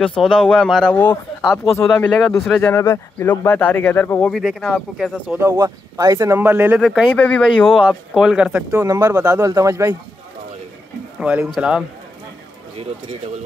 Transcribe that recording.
जो सौदा हुआ है हमारा वो आपको सौदा मिलेगा दूसरे चैनल पे, व्लॉग बाय तारिक हैदर पे, वो भी देखना आपको कैसा सौदा हुआ। भाई से नंबर ले लेते, कहीं पे भी भाई हो आप कॉल कर सकते हो। नंबर बता दो अल्तमश भाई। वालेकुम सलाम। 03।